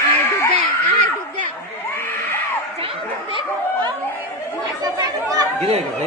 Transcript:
गिरेगा।